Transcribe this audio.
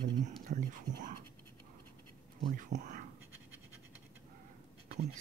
34, 44, 26.